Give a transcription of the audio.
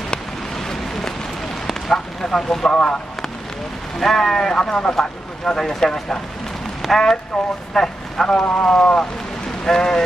皆さんこんばんは。雨の中、よく皆さんいらっしゃいました。ですね、